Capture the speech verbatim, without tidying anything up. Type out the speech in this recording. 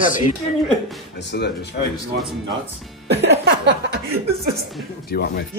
I said that just for you. You want some nuts? This is. Do you want my?